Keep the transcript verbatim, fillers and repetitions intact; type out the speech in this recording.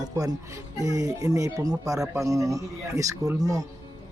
Kwan, i- iniipon mo para pang school mo.